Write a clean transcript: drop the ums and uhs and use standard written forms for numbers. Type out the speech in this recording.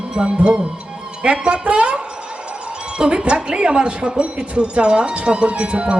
বান্ধব, একমাত্র তুমি থাকলেই আমার সকল কিছু চাওয়া, সকল কিছু পাওয়া।